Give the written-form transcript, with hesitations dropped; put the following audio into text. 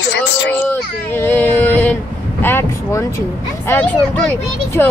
Fifth Street. X12, X13.